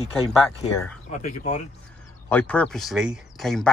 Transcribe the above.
Came back here. I beg your pardon? I purposely came back.